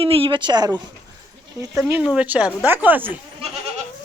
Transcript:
Вечеру. Вітамінну вечеру, да, Козі?